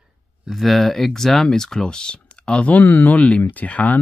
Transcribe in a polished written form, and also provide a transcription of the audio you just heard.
The exam is close. أظن الامتحان.